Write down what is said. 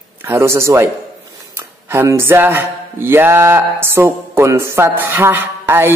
Harus sesuai. Hamzah, ya, sukun, fathah,